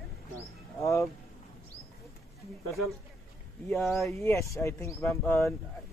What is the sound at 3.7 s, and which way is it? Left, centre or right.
Speech, centre.